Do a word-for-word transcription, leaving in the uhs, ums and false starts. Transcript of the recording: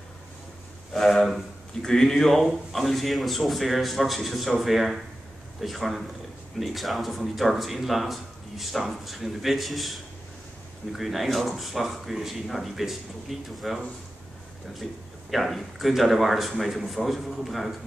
Um, die kun je nu al analyseren met software. Straks is het zover dat je gewoon een, een x aantal van die targets inlaat. Die staan op verschillende batches. En dan kun je in één oogopslag kun je zien, nou, die batch die klopt niet of wel. Ja, je kunt daar de waardes van metamorfose voor gebruiken.